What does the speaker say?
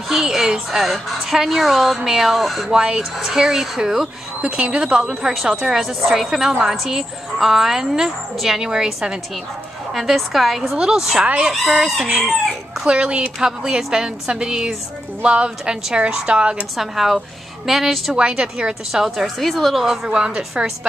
He is a 10-year-old male white Terripoo who came to the Baldwin Park shelter as a stray from El Monte on January 17th. And this guy, he's a little shy at first. I mean, clearly probably has been somebody's loved and cherished dog and somehow managed to wind up here at the shelter. So he's a little overwhelmed at first.